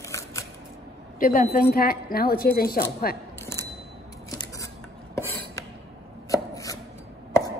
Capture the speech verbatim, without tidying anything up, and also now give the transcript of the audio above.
对半分开，然后切成小块。